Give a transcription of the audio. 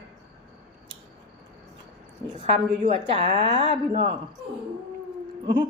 นี่คำยั่วๆจ้าพี่น้อง